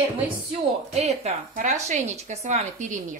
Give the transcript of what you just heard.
Мы все это хорошенечко с вами перемешиваем.